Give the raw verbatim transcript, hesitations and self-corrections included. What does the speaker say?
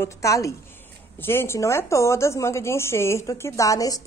Outro tá ali. Gente, não é todas manga de enxerto que dá nesse